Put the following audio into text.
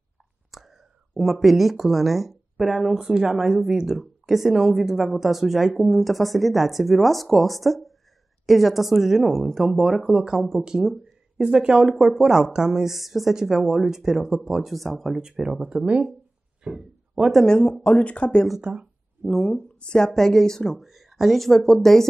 uma película, né? Pra não sujar mais o vidro. Porque senão o vidro vai voltar a sujar e com muita facilidade. Você virou as costas, ele já tá sujo de novo. Então, bora colocar um pouquinho. Isso daqui é óleo corporal, tá? Mas se você tiver o óleo de peroba, pode usar o óleo de peroba também. Ou até mesmo óleo de cabelo, tá? Não se apegue a isso, não. A gente vai pôr 10